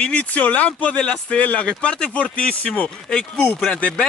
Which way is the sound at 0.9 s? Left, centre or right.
Left.